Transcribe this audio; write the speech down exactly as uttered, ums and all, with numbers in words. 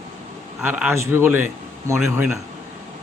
আর আসবে বলে মনে হয় না।